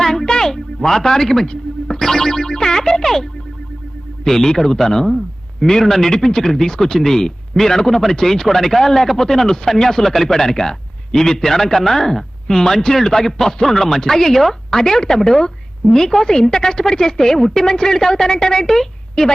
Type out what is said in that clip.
వంకాయ. వాతానికి మంచిది. కాకరకాయ. తెలియక అడుగుతాను, మీరు నన్ను ఇడిపించి ఇక్కడికి తీసుకొచ్చింది మీరు అనుకున్న పని చేయించుకోవడానికా, లేకపోతే నన్ను సన్యాసుల్లో కలిపేయడానికా? ఇవి తినడం కన్నా మంచినీళ్లు తాగి పస్తులు ఉండడం మంచిది. అయ్యయ్యో, అదేమిటి తమ్ముడు, నీకోసం ఇంత కష్టపడి చేస్తే ఉట్టి మంచినీళ్ళు తాగుతానంటావేంటి?